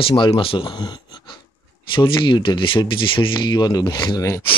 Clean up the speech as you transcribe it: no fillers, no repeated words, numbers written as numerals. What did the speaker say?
もあります。正直言うてて、別に正直言わんでもいいけどね。